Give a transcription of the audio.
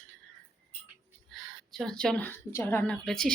চলো যা রান্না করেছি।